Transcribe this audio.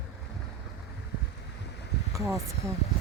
Казка.